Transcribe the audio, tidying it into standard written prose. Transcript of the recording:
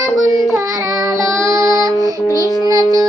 গুণ ছড়ালো। কৃষ্ণ।